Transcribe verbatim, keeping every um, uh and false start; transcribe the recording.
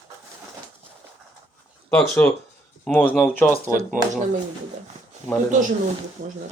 Так що можна участвувати, Це можна. Мені буде. Тут Марина. Теж ноутбук можна.